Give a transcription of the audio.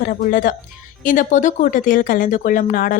நடைபெறவுள்ளது. இந்த பொதுக்கூட்டத்தில் கலந்து கொள்ளும் நாடாளுமன்ற